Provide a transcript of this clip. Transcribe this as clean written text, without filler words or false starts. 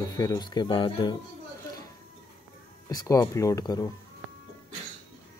फिर उसके बाद इसको अपलोड करो।